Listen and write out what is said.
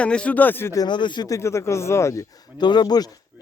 Не сюди світи, треба світити отако ззаді. То вже будеш.